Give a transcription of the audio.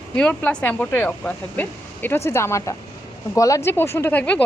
Mirror plus embroidery work করা থাকবে। এটা হচ্ছে জামাটা, গলার যে পোর্শনটা থাকবে।